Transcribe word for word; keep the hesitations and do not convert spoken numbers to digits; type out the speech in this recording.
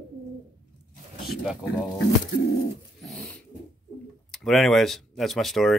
Speckled all over. But anyways, that's my story.